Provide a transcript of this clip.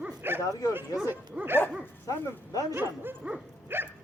Tedavi gördü. Yazık. Sen mi? Vermeyeceğim mi?